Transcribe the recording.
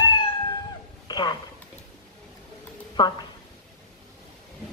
Cat. Fox.